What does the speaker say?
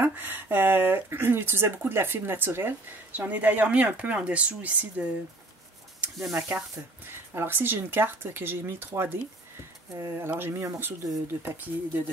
Il utilisait beaucoup de la fibre naturelle. J'en ai d'ailleurs mis un peu en dessous ici de ma carte. Alors ici, j'ai une carte que j'ai mis 3D. Alors j'ai mis un morceau de papier, de